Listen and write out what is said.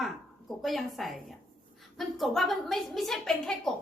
กบก็ยังใส่อะ มันกบว่ามันไม่ใช่เป็นแค่กบ